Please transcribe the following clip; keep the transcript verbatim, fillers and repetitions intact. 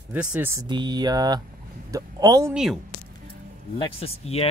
This is the, uh, the all-new Lexus E